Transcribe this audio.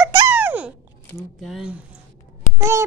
Bukan. Bukan.